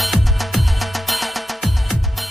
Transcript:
(no speech)